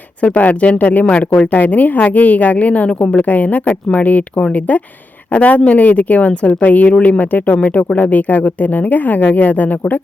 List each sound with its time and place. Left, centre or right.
0.2 s speech: left